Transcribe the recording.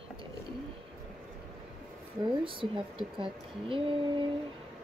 Okay. First, we have to cut here.